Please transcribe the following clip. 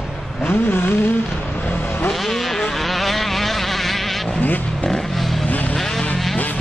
(no speech)